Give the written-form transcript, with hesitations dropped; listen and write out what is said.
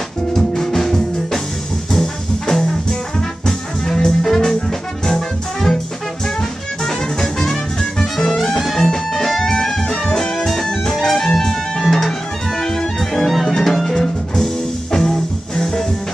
(no speech)